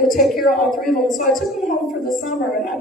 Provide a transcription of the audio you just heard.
To take care of all three of them. So I took them home for the summer, and I